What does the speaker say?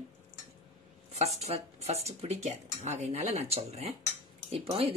First பிடிக்காது. ஆகையினால நான் சொல்கிறேன். இப்போ இது.